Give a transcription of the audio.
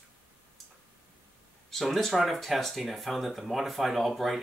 So in this round of testing, I found that the modified Albrite